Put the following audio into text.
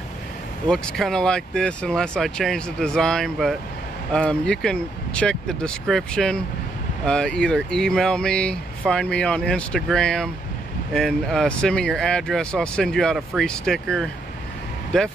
It looks kind of like this unless I change the design, but you can check the description. Either email me, find me on Instagram, and send me your address. I'll send you out a free sticker.